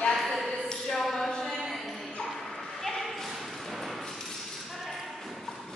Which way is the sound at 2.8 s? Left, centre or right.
Centre.